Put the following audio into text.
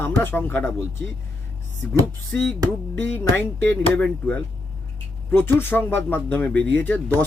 আমরা সংখ্যাটা বলছি, group C, group D, 9, 10, 11, 12 প্রচুর সংবাদ মাধ্যমে বেরিয়েছে।